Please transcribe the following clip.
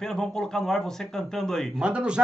Vamos colocar no ar você cantando aí. Manda no zap.